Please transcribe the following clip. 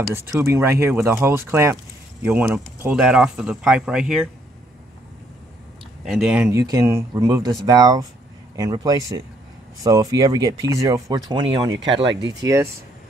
This tubing right here with a hose clamp, you'll want to pull that off of the pipe right here, and then you can remove this valve and replace it. So if you ever get P0420 on your Cadillac DTS,